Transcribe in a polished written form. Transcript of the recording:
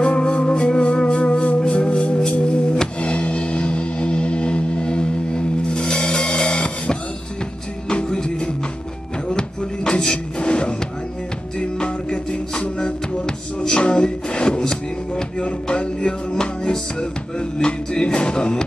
Partiti liquidi, neuropolitici, campagne di marketing su network sociali, con simboli orpelli ormai seppelliti.